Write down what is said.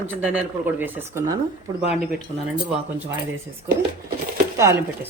కొంచెం ధనియాల పొడి కూడా వేసేసుకున్నాను. ఇప్పుడు బాండి పెట్టుకున్నానండి. కొంచెం ఆయిల్ వేసేసుకొని తాలింపు పెట్టేసుకున్నాను.